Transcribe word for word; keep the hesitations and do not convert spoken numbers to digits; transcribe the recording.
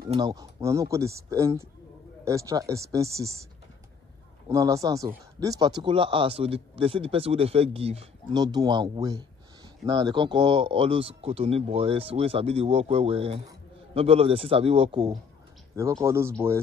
Una una no go dey spend extra expenses. Una understand? So this particular house, so the, they say the person wey they first give no do one well. Now they come call all those Cotonou boys wey sabi the work well well. No be all of them still sabi work o. They come call those boys.